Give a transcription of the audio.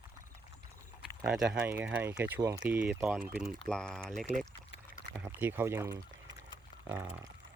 ถ้าจะให้ก็ให้แค่ช่วงที่ตอนเป็นปลาเล็กๆนะครับ ที่เขายัง